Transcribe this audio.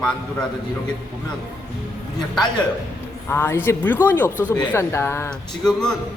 만두라든지 이런 게 보면 그냥 딸려요. 아, 이제 물건이 없어서 못 네. 산다. 지금은.